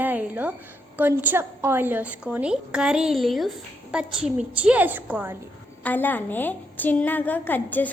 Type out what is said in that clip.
కడాయిలో కొంచెం ఆయిల్ వేసుకొని కర్రీ లీవ్స్, పచ్చిమిర్చి వేసుకోవాలి. అలానే చిన్నగా కట్.